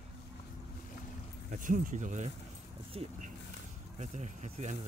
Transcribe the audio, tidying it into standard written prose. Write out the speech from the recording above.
My cherry tree's over there. I see it. Right there. I see the end of it.